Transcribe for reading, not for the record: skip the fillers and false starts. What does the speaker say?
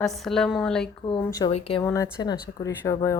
আসসালামু আলাইকুম, সবাই কেমন আছেন? আশা করি সবাই।